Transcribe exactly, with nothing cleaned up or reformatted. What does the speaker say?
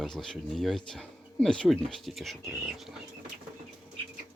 Привезла сьогодні яйця. Не сьогодні, стільки що привезла.